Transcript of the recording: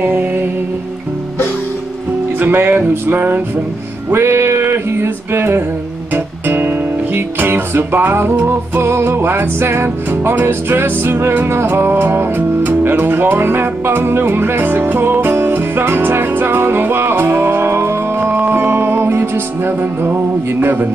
He's a man who's learned from where he has been. He keeps a bottle full of white sand on his dresser in the hall, and a worn map of New Mexico thumbtacked on the wall. You just never know, you never